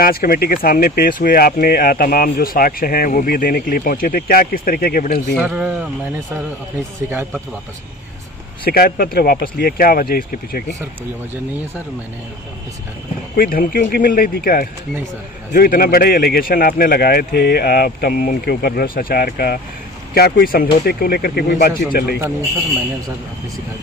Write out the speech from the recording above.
आज कमेटी के सामने पेश हुए, आपने तमाम जो साक्ष्य हैं वो भी देने के लिए पहुंचे थे, क्या किस तरीके के एविडेंस दिए? सर मैंने सर अपनी शिकायत पत्र वापस लिया। शिकायत पत्र वापस लिए, क्या वजह इसके पीछे की? सर कोई वजह नहीं है सर, मैंने अपनी शिकायत पत्र। कोई धमकी उमकी मिल रही थी क्या? नहीं सर। जो इतना बड़े एलिगेशन आपने लगाए थे तम उनके ऊपर भ्रष्टाचार का, क्या कोई समझौते को लेकर के कोई बातचीत चल रही? नहीं सर, मैंने सर अपनी शिकायत।